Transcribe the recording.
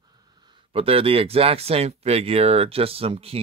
But they're the exact same figure, just some key